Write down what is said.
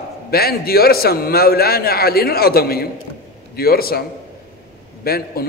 Ben diyorsam Mevlana Ali'nin adamıyım diyorsam ben onu